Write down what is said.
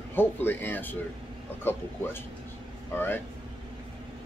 Hopefully answer a couple questions. All right.